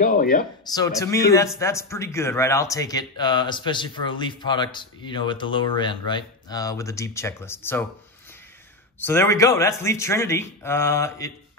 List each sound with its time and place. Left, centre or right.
0.0 s speech: left
0.7 s speech: centre
9.0 s speech: centre